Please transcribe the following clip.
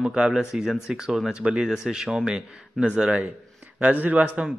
मुकाबला सीजन 6 और नच बलिए जैसे शो में नजर आए। राजू श्रीवास्तव।